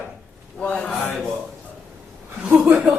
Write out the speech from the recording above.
One. 아이 뭐. 뭐요?